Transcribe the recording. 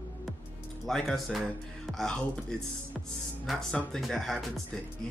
Like I said, I hope it's not something that happens to